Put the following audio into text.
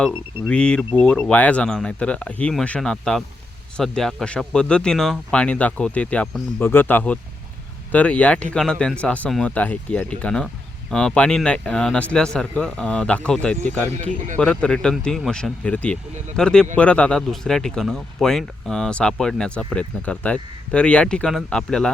विहीर, बोर वाया जाणार नाही. तर ही मशीन आता सध्या कशा पद्धतीनं पाणी दाखवते ते आपण बघत आहोत. तर या ठिकाणं त्यांचं असं मत आहे की या ठिकाणं पाणी नाही नसल्यासारखं दाखवता येते, कारण की परत रिटर्न ती मशीन फिरते. तर ते परत आता दुसऱ्या ठिकाणं पॉईंट सापडण्याचा प्रयत्न करतायत. तर या ठिकाणं आपल्याला.